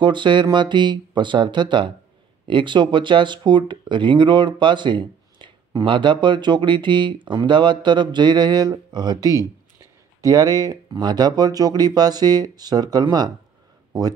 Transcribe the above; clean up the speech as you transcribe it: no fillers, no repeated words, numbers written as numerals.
રાજકોટ શહેરમાંથી પસાર થતા 150 foot ring road પાસે માધાપર ચોકડીથી અમદાવાદ તરફ જઈ રહેલ હતી, ત્યારે માધાપર ચોકડી પાસે સર્કલમાં.